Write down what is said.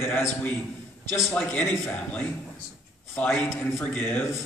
That as we, just like any family, fight and forgive.